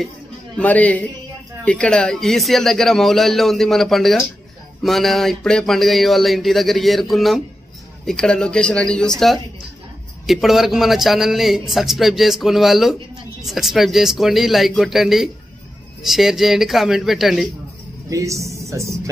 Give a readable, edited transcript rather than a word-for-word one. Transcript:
మరి ఇక్కడ ఈసీఎల్ దగ్గర మౌలాలిలో ఉంది మన పండుగ. మన ఇప్పుడే పండుగ వాళ్ళ ఇంటి దగ్గర చేరుకున్నాం. ఇక్కడ లొకేషన్ అన్ని చూస్తా. ఇప్పటి వరకు మన ఛానల్ని సబ్స్క్రైబ్ చేసుకుని వాళ్ళు సబ్స్క్రైబ్ చేసుకోండి, లైక్ కొట్టండి, షేర్ చేయండి, కామెంట్ పెట్టండి. ప్లీజ్.